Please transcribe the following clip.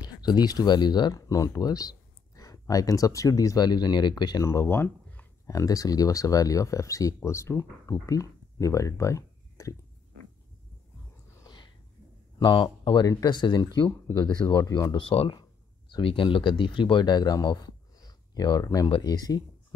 So these two values are known to us. I can substitute these values in your equation number 1, and this will give us a value of Fc equals to 2P divided by 3. Now our interest is in Q because this is what we want to solve. So we can look at the free body diagram of your member AC.